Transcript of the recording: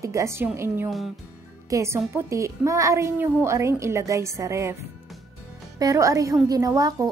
Tigas yung inyong kesong puti, maaari nyo ho aring ilagay sa ref. Pero arihong ginawa ko.